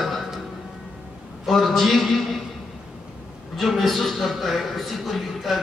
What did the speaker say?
और जीव जो महसूस करता है उसी को लिखता है।